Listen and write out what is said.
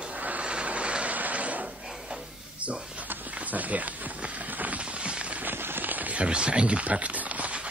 So, zeig her. Ich habe es eingepackt.